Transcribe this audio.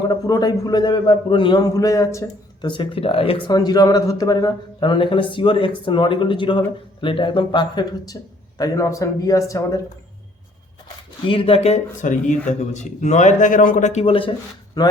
অঙ্কটা পুরোটাই ভুল হয়ে যাবে বা পুরো নিয়ম ভুল হয়ে যাচ্ছে। তো sec theta x সমান 0 আমরা ধরতে পারি না, তার মানে এখানে sure x not equal to 0 হবে। তাহলে এটা একদম পারফেক্ট হচ্ছে, তাই জন্য অপশান বি আসছে আমাদের। ইর দাগে, সরি, ইর দাগে বলছি, নয়ের দাগের অঙ্কটা কি বলেছে? নয়।